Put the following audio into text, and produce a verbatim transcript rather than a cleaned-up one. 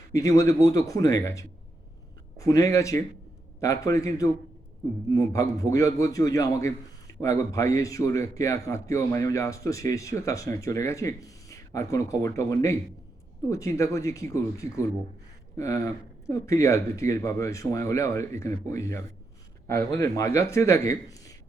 ইতিমধ্যে বউ তো খুন হয়ে গেছে, খুন হয়ে গেছে। তারপরে কিন্তু ভগীরথ বলছে ওই যে আমাকে একবার ভাই এসছে, ওর কে এক আত্মীয় মাঝে মাঝে আসতো, সে এসছিলো, তার সঙ্গে চলে গেছে, আর কোনো খবর টবর নেই। তো ও চিন্তা করছে কী করবো কী করবো, ফিরে আসবে, ঠিক আছে বাবা, সময় হলে আবার এখানে পৌঁছে যাবে। আর ওদের মাঝরাত্রে দেখে।